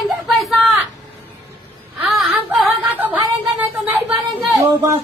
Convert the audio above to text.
पैसा। हाँ, हमको होगा तो भरेंगे, नहीं तो नहीं भरेंगे।